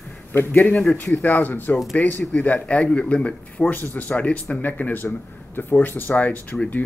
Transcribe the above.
But getting under 2,000, so basically that aggregate limit forces the side, it's the mechanism to force the sides to reduce.